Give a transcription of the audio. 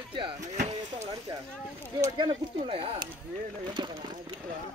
వాటికైనా గుర్తు ఉన్నాయా?